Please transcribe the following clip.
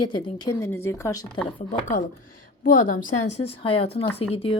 Edin kendinizi, karşı tarafa bakalım. Bu adam sensiz hayatı nasıl gidiyor?